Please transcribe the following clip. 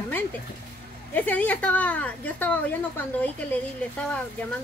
Ese día yo estaba oyendo cuando oí que le estaba llamando.